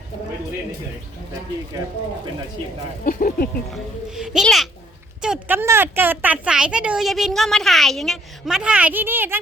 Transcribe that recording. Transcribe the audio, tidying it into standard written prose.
ไม่ดูเล่นเฉยๆแต่พี่แกเป็นอาชีพได้ นี่แหละ จุดกำเนิดเกิดตัดสายสะดือยายบินก็มาถ่ายอย่างเงี้ยมาถ่ายที่นี่ตั้ง